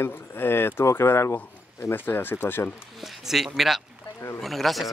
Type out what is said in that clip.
Tuvo que ver algo en esta situación. Sí, mira, bueno, gracias.